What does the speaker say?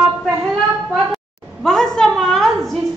पहला पद वह समास जिस।